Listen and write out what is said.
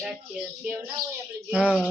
સેવ ના હોય આપણે. હા.